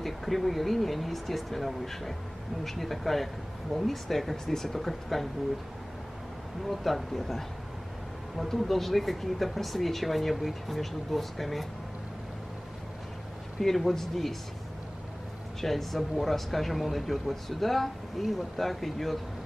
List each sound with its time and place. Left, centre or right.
0.0 s speech: centre
6.7 s speech: centre
13.6 s speech: centre
15.6 s speech: centre